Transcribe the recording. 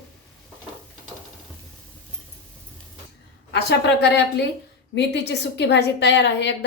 अशा प्रकारे आपली मेथीची सुकी भाजी तयार आहे. एकदा.